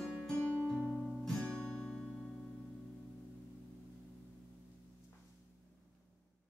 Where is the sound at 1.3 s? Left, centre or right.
Centre.